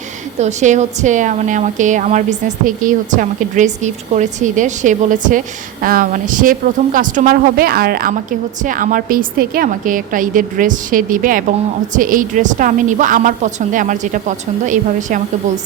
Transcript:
তো সে হচ্ছে মানে আমাকে আমার বিজনেস থেকেই হচ্ছে আমাকে ড্রেস গিফট করেছে ঈদের। সে বলেছে মানে সে প্রথম কাস্টমার হবে আর আমাকে হচ্ছে আমার পেজ থেকে আমাকে একটা ঈদের ড্রেস সে দিবে এবং হচ্ছে এই ড্রেসটা আমি নিব আমার পছন্দে, আমার যেটা পছন্দ, এইভাবে সে আমাকে বলছে।